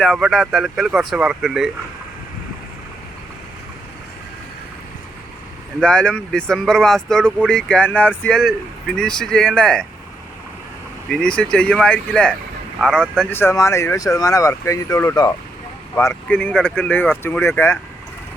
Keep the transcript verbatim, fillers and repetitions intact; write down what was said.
അവിടെ തലക്കൽ കുറച്ച് വർക്കുണ്ട്. എന്തായാലും ഡിസംബർ മാസത്തോടു കൂടി K N R C L finish ചെയ്യണ്ടേ? ഫിനിഷ് ചെയ്യുമായിരിക്കില്ലേ? അറുപത്തഞ്ച് ശതമാനം, എഴുപത് ശതമാനം വർക്ക് കഴിഞ്ഞിട്ടുള്ളൂ കേട്ടോ. വർക്ക് ഇനിയും കിടക്കുന്നുണ്ട് കുറച്ചും കൂടിയൊക്കെ.